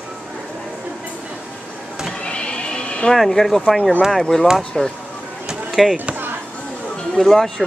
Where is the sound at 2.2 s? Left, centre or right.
Left.